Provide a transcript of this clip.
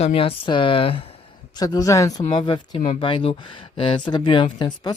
Natomiast przedłużając umowę w T-Mobile'u zrobiłem w ten sposób.